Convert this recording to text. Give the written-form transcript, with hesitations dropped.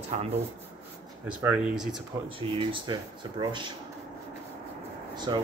Handle is very easy to use to brush. So.